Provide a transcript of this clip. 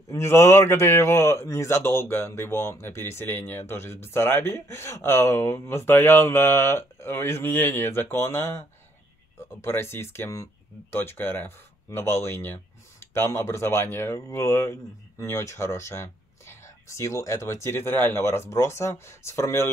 Незадолго до его переселения тоже из Бессарабии, настоял на изменении закона по российским .рф на Волыни. Там образование было не очень хорошее. В силу этого территориального разброса.